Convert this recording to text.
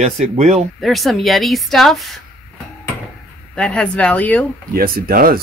Yes, it will. There's some Yeti stuff that has value. Yes, it does.